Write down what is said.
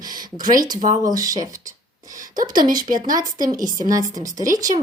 Great Vowel Shift. Тобто між 15 і 17 сторіччям.